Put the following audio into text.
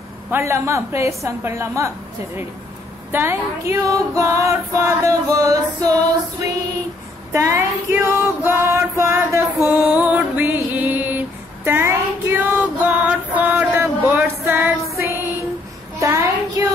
பாடலாமா? Prayer song பண்ணலாமா? சரி, ready. Thank you God for the world so sweet. Thank you God for the food we eat. Thank you God for the birds that sing. Thank you.